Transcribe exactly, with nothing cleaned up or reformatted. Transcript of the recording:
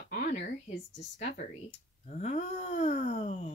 Honor his discovery. Oh.